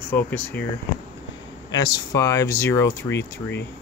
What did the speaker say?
Focus here. S5033.